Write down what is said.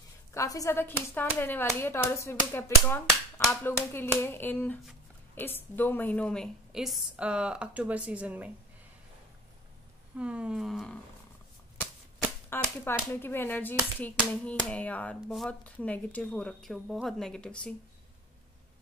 काफ़ी ज़्यादा खींचतान रहने वाली है टॉरस, विर्गो, कैप्रिकॉन आप लोगों के लिए इस 2 महीनों में, इस अक्टूबर सीजन में। आपके पार्टनर की भी एनर्जीज ठीक नहीं है यार, बहुत नेगेटिव हो रखे हो, बहुत नेगेटिव सी।